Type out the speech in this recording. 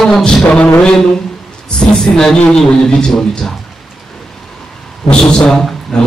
Mshikamano wenu sisi na nyinyi wenye viti wa mitaa, hususan na.